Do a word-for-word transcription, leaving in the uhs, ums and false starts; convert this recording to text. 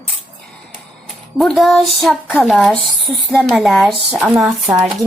Burada şapkalar, süslemeler, anahtar.